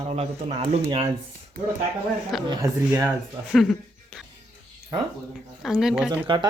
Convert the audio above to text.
मारावं लागतो ना. आलो मी आज, हजरी घ्या आज. हा. अंगण. वजन काटा.